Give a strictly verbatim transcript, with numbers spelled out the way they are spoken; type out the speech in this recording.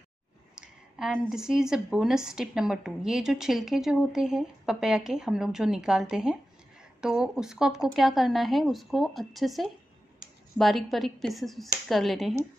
And this is a bonus tip number two. ये जो छिलके जो होते हैं पपैया के, हम लोग जो निकालते हैं, तो उसको आपको क्या करना है, उसको अच्छे से बारीक बारीक पीसेस कर लेने हैं।